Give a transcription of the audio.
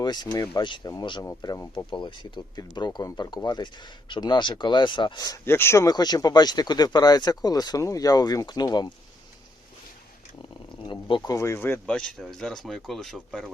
Ось ми, бачите, можемо прямо по полосі тут під броковим паркуватись, щоб наші колеса. Якщо ми хочемо побачити, куди впирається колесо, ну, я увімкну вам боковий вид. Бачите, ось зараз моє колесо вперло.